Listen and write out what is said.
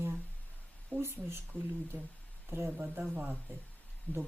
Усмішку людям треба давати.